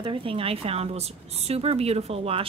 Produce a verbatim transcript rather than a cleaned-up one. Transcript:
Other thing I found was super beautiful washi.